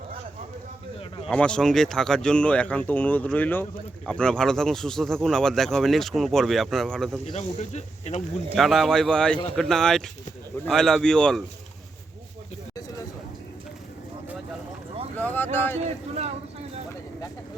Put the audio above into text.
আমার সঙ্গে থাকার জন্য একান্ত অনুরোধ রইল। আপনারা ভালো থাকুন, সুস্থ থাকুন। আবার দেখা হবে নেক্সট কোনো পর্বে। আপনারা ভালো থাকুন। Tata, bye bye, good night, I love you all.